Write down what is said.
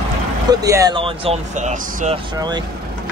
Put the airlines on first, shall we?